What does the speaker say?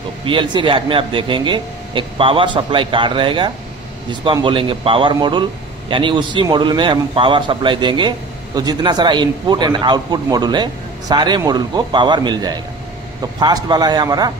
तो PLC rack में आप देखेंगे एक power supply card रहेगा, जिसको हम बोलेंगे पावर मॉड्यूल, यानी उसी मॉड्यूल में हम पावर सप्लाई देंगे तो जितना सारा input and output module है सारे मॉड्यूल को पावर मिल जाएगा। तो फास्ट वाला है हमारा।